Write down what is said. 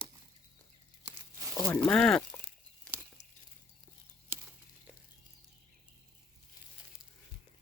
อ่อนมาก